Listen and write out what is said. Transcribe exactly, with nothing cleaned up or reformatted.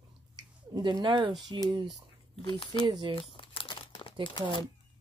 The nurse used these scissors to cut.